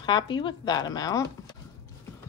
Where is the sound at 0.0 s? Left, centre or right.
Centre.